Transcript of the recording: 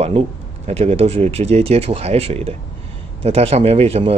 管路，那这个都是直接接触海水的。那它上面为什么？